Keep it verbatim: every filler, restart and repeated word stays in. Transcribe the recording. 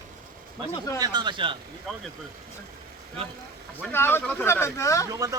भाषा कुठून येतात भाषा? गावात कुठं झालं? यो बोलतो.